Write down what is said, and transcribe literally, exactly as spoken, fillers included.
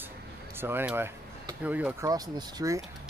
So anyway, here we go, crossing the street.